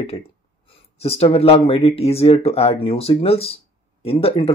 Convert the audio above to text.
SystemVerilog made it easier to add new signals in the